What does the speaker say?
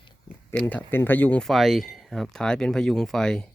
เป็นพยุงไฟนะครับท้ายเป็นพยุงไฟ